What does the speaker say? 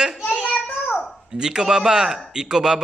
Jiko Baba, Iko Baba.